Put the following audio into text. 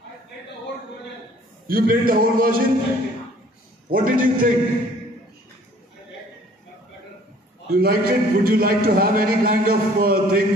I played the whole version. You played the whole version? What did you think? I liked it much better. You liked it? Would you like to have any kind of thing?